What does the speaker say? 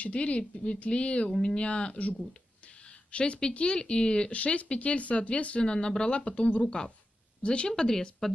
4 петли у меня жгут. 6 петель и 6 петель, соответственно, набрала потом в рукав. Зачем подрез?